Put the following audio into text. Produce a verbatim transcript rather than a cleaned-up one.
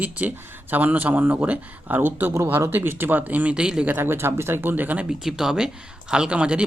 দিচ্ছে সামান্য সামান্য করে। আর উত্তর পূর্ব ভারতে বৃষ্টিপাত এমনিতেই লেগে থাকবে ছাব্বিশ তারিখ পর্যন্ত, এখানে বিক্ষিপ্ত হবে হালকা মাঝারি।